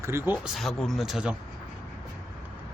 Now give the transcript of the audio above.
그리고 사고 없는 차종.